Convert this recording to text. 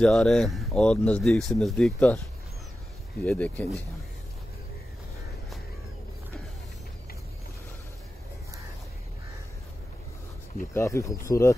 जा रहे हैं और नज़दीक से नज़दीक तक। ये देखें जी, ये काफ़ी खूबसूरत।